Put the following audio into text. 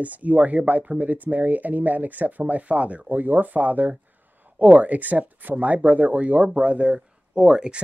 You are hereby permitted to marry any man except for my father or your father, or except for my brother or your brother, or except